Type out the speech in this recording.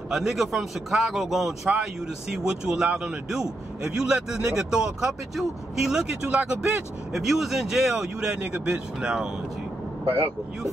A nigga from Chicago gonna try you to see what you allow them to do. If you let this nigga throw a cup at you, he look at you like a bitch. If you was in jail, you that nigga bitch from now on, G. Forever. You.